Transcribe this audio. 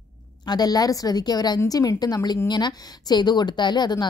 അതെല്ലാവരും ശ്രദ്ധിക്കുക. ഒരു 5 മിനിറ്റ് നമ്മളിങ്ങനെ ചെയ്ത് കൊടുത്താൽ അത്.